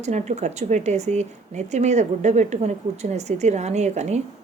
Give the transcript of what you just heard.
వచ్చినట్లు ఖర్చు పెట్టేసి నెత్తిమీద గుడ్డ పెట్టుకుని కూర్చునే స్థితి రానీయకని.